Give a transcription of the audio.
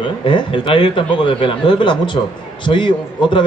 ¿Eh? ¿Eh? El tráiler tampoco desvela mucho. No desvela mucho. Soy otra vez.